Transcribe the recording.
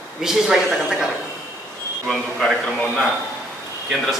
ವಿಶೇಷವಾಗಿರ್ತಕ್ಕಂಥ ಕಾರ್ಯಕ್ರಮ. ಈ ಒಂದು ಕಾರ್ಯಕ್ರಮವನ್ನು ಕೇಂದ್ರ.